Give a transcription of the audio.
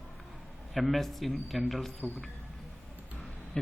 MS in general.